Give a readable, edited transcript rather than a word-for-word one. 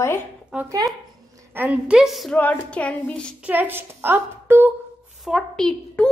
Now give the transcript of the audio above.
Okay, and this rod can be stretched up to 42